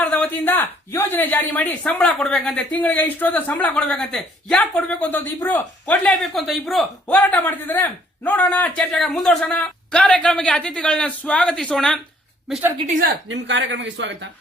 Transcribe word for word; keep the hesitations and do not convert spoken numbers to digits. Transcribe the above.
ವತಿಯಿಂದ ಯೋಜನೆ ಜಾರಿ ಮಾಡಿ ಸಂಬಳ ಕೊಡ್ಬೇಕಂತೆ, ತಿಂಗಳಿಗೆ ಇಷ್ಟೊಂದು ಸಂಬಳ ಕೊಡ್ಬೇಕಂತೆ. ಯಾಕೆ ಕೊಡ್ಬೇಕು ಅಂತ ಇಬ್ರು, ಕೊಡ್ಲೇಬೇಕು ಅಂತ ಇಬ್ರು ಹೋರಾಟ ಮಾಡ್ತಿದ್ದಾರೆ. ನೋಡೋಣ, ಚರ್ಚೆಗೆ ಮುಂದುವರ್ಸೋಣ. ಕಾರ್ಯಕ್ರಮಕ್ಕೆ ಅತಿಥಿಗಳನ್ನ ಸ್ವಾಗತಿಸೋಣ. ಮಿಸ್ಟರ್ ಕಿಟ್ಟಿ ಸರ್, ನಿಮ್ ಕಾರ್ಯಕ್ರಮಕ್ಕೆ ಸ್ವಾಗತ.